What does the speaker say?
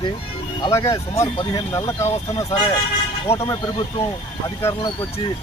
అలాగే సుమారు 15 నెలలు కావస్తున్నా సరే కూటమి ప్రభుత్వం అధికారంలోకి వచ్చి.